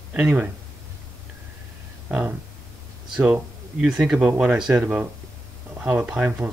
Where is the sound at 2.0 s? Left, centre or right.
Right.